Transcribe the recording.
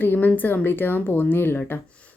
3 months complete ആകാൻ പോകുന്നേ ഉള്ളൂ കേട്ടോ.